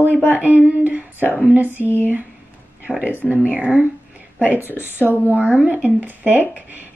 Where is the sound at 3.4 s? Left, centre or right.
Right.